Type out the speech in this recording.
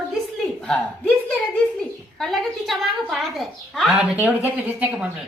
दिसली. हा. दिसली रे दिसली, का लगेच तिच्या मागं पळत आहे, हा? हा, मी तेवढी देखील दिसते का मम्मी?